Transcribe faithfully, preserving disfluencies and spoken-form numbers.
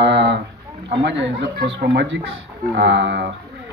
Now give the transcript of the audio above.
Amanya nze Prosper Magics. Uh,